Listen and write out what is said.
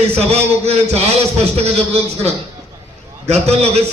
ఈ సభాముఖంగా నేను చాలా స్పష్టంగా చెప్పదలుచుకున్నా, గతంలో.